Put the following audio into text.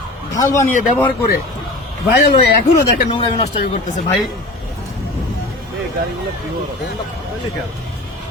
ঢাল বানিয়ে ব্যবহার করে ভাইরাল হয়ে এখনো দেখেন নোংরামি নষ্ট করতেছে ভাই। গাড়িগুলো কি?